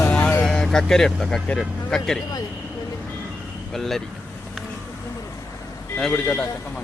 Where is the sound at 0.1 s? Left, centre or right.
Left.